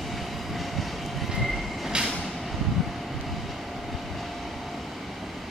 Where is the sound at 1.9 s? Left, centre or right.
Centre.